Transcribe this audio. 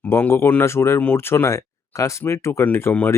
বঙ্গকন্যা সুরের মূর্ছনায় কাশ্মীর টু কন্যাকুমারী।